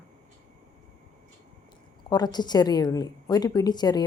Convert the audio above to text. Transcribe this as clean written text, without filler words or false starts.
കുറച്ച് ചെറിയ ഉള്ളി, ഒരു പിടി ചെറിയ.